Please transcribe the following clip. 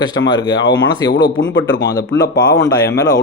கஷ்டமாக இருக்குது. அவன் மனசு எவ்வளோ புண்பட்டிருக்கும். அந்த புள்ள பாவம்டா, என் மேலே.